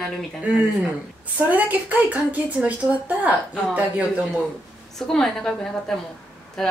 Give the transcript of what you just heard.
なるみたいな感じですか？うん、それだけ深い関係値の人だったら言ってあげようと思う。そこまで仲良くなかったらもうただ。